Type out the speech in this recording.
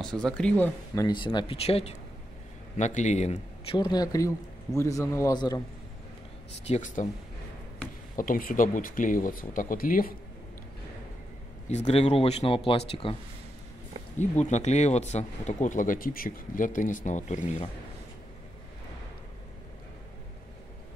Из акрила нанесена печать, наклеен черный акрил, вырезанный лазером с текстом. Потом сюда будет вклеиваться вот так вот лев из гравировочного пластика. И будет наклеиваться вот такой вот логотипчик для теннисного турнира.